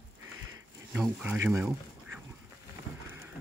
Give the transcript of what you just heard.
Jednoho ukážeme, jo?